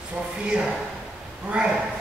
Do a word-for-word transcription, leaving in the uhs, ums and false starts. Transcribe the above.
Sophia, right.